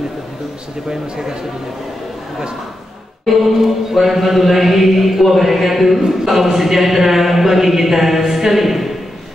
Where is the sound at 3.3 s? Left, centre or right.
Centre.